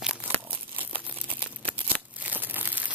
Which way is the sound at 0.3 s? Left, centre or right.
Right.